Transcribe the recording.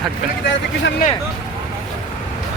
থাকবেন। সামনে।